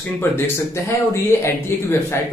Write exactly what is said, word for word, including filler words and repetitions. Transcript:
Screen पर देख सकते हैं और ये N T A की वेबसाइट।